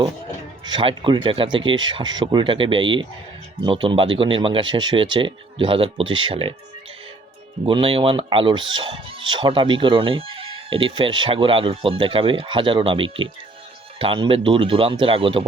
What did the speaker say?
60 কোটি টাকা থেকে 700 কোটি টাকা ব্যয়ে নতুন বাতিঘর নির্মাণ কাজ শেষ হয়েছে 2025 সালে। ঘূর্ণায়মান আলোর ছটা বিকিরণে এটি ফের সাগরে আলোর পথ দেখাবে হাজারো নাবিককে, টানবে দূর দূরান্তের আগত।